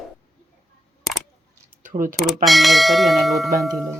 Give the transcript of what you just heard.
થોડું થોડું પાણી એડ કરી અને લોટ બાંધી લઈએ.